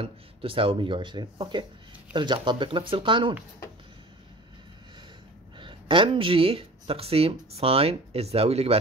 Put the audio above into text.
تساوي 120. Okay، ارجع طبق نفس القانون، mg تقسيم sine الزاوية اللي قبل.